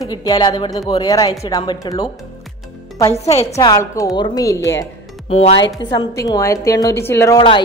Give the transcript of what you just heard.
കിട്ടിയാൽ അത് ഇവിടുന്ന് കൊറിയർ അയച്ചിടാൻ പറ്റുള്ളൂ. പൈസ അയച്ച ആൾക്ക് ഓർമ്മയില്ലേ, 3000 സംതിങ് 3800 ചില്ലറോളായി.